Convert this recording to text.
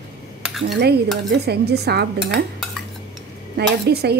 அதனால் இது வந்து செஞ்சு சாப்பிடுங்க. நான் எப்படி செய்ய